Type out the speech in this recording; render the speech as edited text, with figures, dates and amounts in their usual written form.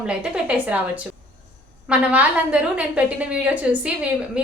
అయితే పెట్టేసి రావచ్చు. మన వాళ్ళందరూ నేను పెట్టిన వీడియో చూసి మీ